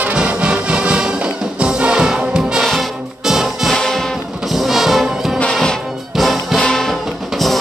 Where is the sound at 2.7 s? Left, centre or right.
Centre.